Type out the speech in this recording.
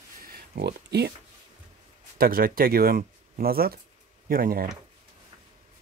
Вот. И также оттягиваем назад и роняем.